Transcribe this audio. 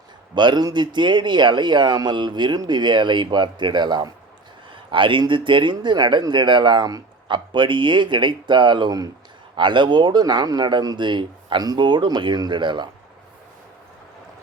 வருந்தி தேடி அலையாமல் விரும்பி வேலை பார்த்திடலாம். அறிந்து தெரிந்து நடந்திடலாம். அப்படியே கிடைத்தாலும் அளவோடு நாம் நடந்து அன்போடு மகிழ்ந்திடலாம்.